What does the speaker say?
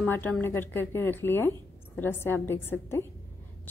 टमाटर हमने कट करके रख लिया है, इस तरह से आप देख सकते हैं।